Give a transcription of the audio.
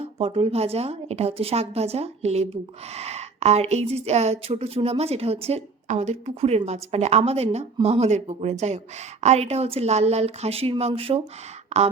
পটল ভাজা, এটা হচ্ছে শাক ভাজা, লেবু। আর এই যে ছোট চুনা মাছ, এটা হচ্ছে আমাদের পুকুরের মাছ, মানে আমাদের না, মামাদের পুকুরে, যাই হোক। আর এটা হচ্ছে লাল লাল খাসির মাংস।